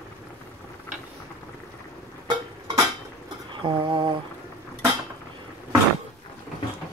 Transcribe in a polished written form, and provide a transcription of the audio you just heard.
はあ。